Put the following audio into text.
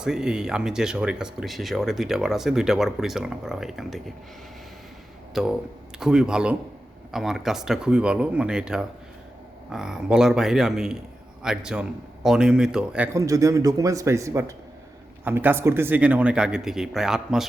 এই আমি যে শহরে কাজ করি সেই শহরে দুইটা বার আছে, দুইটা বার পরিচালনা করা হয় এখান থেকে। তো খুবই ভালো, আমার কাজটা খুবই ভালো, মানে এটা বলার বাইরে। আমি একজন অনিয়মিত, এখন যদি আমি ডকুমেন্টস পাইছি, বাট আমি কাজ করতেছি এখানে অনেক আগে থেকেই, প্রায় 8 মাস।